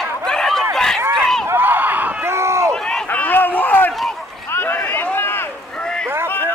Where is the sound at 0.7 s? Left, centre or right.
Centre.